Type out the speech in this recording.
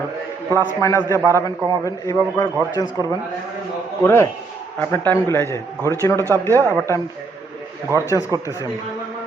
Plus minus দিয়ে বাড়াবেন কমাবেন, এইভাবে করে ঘর চেঞ্জ করবেন। করে আপনার টাইমগুলো এই যে ঘড়ি চিহ্নটা চাপ দিয়ে আবার টাইম ঘর চেঞ্জ করতেছি আমি।